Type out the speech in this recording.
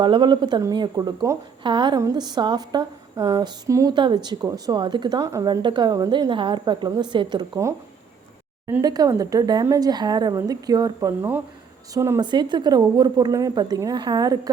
வளவளப்பு தன்மையை கொடுக்கும். ஹேரை வந்து சாஃப்டாக ஸ்மூத்தாக வச்சுக்கும். ஸோ அதுக்கு தான் வெண்டைக்காயை வந்து இந்த ஹேர் பேக்கில் வந்து சேர்த்துருக்கோம். வெண்டைக்காய் வந்துட்டு டேமேஜ் ஹேரை வந்து க்யூர் பண்ணும். ஸோ நம்ம சேர்த்துக்கிற ஒவ்வொரு பொருளுமே பார்த்திங்கன்னா ஹேருக்கு.